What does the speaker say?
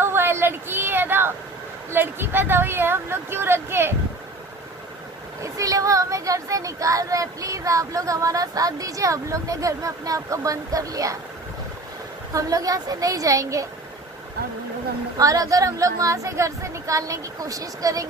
हुआ है, लड़की है ना, लड़की पैदा हुई है, हम लोग क्यों रखे, इसीलिए वो हमें घर से निकाल रहे हैं। प्लीज आप लोग हमारा साथ दीजिए। हम लोग ने घर में अपने आप को बंद कर लिया, हम लोग यहाँ से नहीं जाएंगे। और अगर हम लोग वहाँ से घर से निकालने की कोशिश करेंगे।